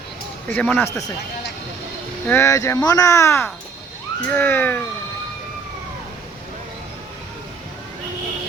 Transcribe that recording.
এই যে মনা আসতেছে, এই যে মনা, ইয়ে।